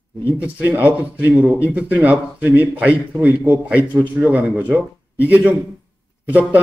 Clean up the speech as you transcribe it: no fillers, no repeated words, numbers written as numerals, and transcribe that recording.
Input stream, output stream으로 input stream, output stream이 바이트로 읽고 바이트로 출력하는 거죠. 이게 좀 부적당.